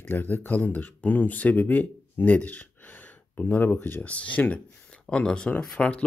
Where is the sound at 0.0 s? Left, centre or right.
Left.